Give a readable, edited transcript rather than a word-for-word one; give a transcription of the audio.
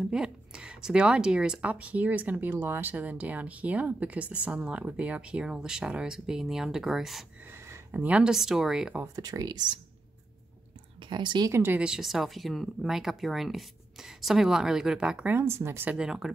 A bit. So the idea is up here is going to be lighter than down here because the sunlight would be up here and all the shadows would be in the undergrowth and the understory of the trees. Okay, so you can do this yourself. You can make up your own. If some people aren't really good at backgrounds and they've said they're not good at